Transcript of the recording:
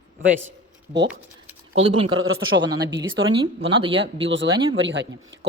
Весь бок. Коли брунька розташована на білій стороні, вона дає біло-зелені варігатні.